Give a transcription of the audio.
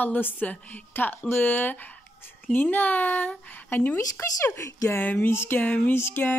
Ablası tatlı Lina. Hanimiş kuşu gelmiş gelmiş gelmiş.